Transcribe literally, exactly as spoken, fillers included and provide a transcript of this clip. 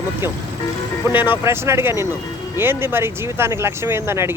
ముఖ్యం. ఇప్పుడు నేను ఒక ప్రశ్న అడిగా నిన్ను, ఏంది మరి జీవితానికి లక్ష్యం ఏందని అడిగా.